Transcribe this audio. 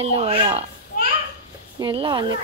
Lùa rồi. Nws loj nws.